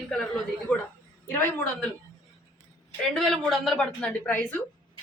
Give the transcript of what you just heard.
కలర్లో ఇది కూడా 2300, 2300 పడుతుందండి ప్రైస్.